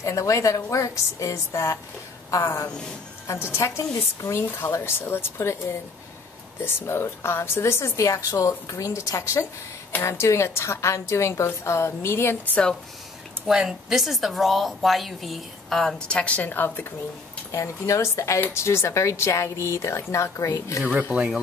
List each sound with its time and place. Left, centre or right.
0.0 s a woman's voice: left
4.9 s a woman's voice: left
13.5 s speech: centre
16.2 s a woman's voice: left
17.5 s a woman's voice: left